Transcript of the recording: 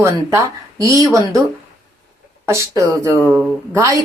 ಅಂತ ಈ ಒಂದು ಅಷ್ಟು.